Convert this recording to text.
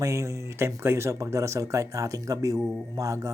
May time kayo sa pagdarasal kahit hating gabi o umaga.